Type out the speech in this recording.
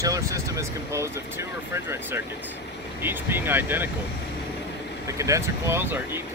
Chiller system is composed of two refrigerant circuits, each being identical. The condenser coils are